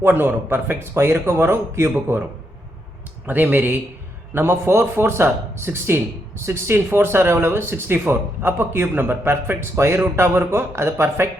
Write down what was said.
1 வரும். பர்ஃபெக்ட் ஸ்கொயருக்கும் வரும், க்யூபுக்கும் வரும். அதேமாரி நம்ம 4 4s are 16, 16 4s are எவ்வளவு? 64. அப்போ cube number perfect square ரூட்டாகவும் இருக்கும், அது பர்ஃபெக்ட்.